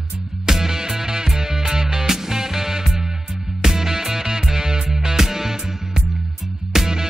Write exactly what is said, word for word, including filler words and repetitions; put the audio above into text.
(no speech)